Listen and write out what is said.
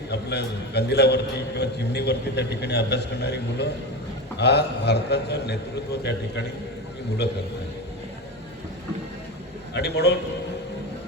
आपल्या कंदिलावरती किंवा चिमणीवरती त्या ठिकाणी अभ्यास करणारी मुलं आज भारताचं नेतृत्व त्या ठिकाणी ती मुलं करत आहेत. आणि म्हणून.